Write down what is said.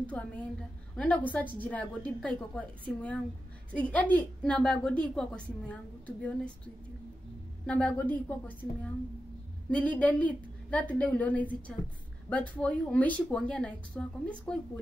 Mtu ameenda, unaenda kusearch jina ya Godi kaa iko kwa simu yangu. Hadi namba ya Godi ikuwa kwa simu yangu. To be honest with you, namba ya Godi ikuwa kwa simu yangu, nilidelete that day uliona hizi chats. But for you, umeishi kuongea na ex wako, mi sikuwahi.